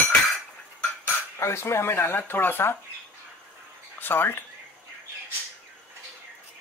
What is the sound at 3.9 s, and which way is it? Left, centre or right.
Speech, left.